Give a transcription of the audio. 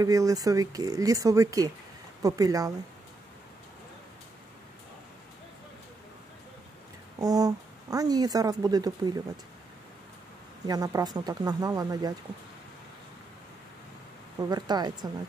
Лісовики попиляли. О, а ні, зараз буде допилювати. Я напрасно так нагнала на дядьку. Повертається наче.